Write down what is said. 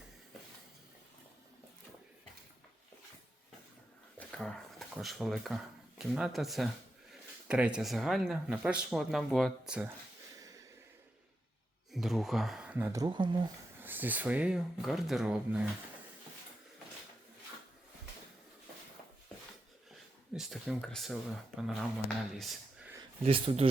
Така також велика кімната. Це третя загальна. На першому одна була, це друга на другому зі своєю гардеробною. І з таким красивою панорамою на ліс. Ліс тут дуже